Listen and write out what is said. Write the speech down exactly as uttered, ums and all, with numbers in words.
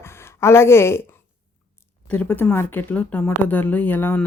అలాగే తిరుపతి మార్కెట్లో టమాటో ధరలు ఎలా ఉన్నాయి?